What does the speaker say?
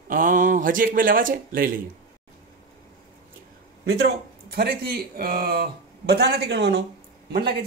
હજી એક બે લેવા છે, લઈ લઈએ. મિત્રો, ફરીથી બધા નથી ગણવાનો, મને લાગે.